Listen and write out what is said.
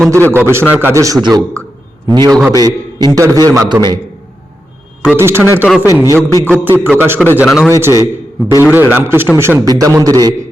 মন্দিরে গবেষণার কাজের সুযোগ। নিয়োগ হবে ইন্টারভিউয়ের মাধ্যমে। প্রতিষ্ঠানের তরফে নিয়োগ বিজ্ঞপ্তি প্রকাশ করে জানানো হয়েছে, বেলুড়ের রামকৃষ্ণ মিশন বিদ্যা মন্দিরে।